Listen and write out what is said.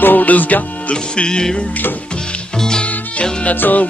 Has got the fear, and that's all.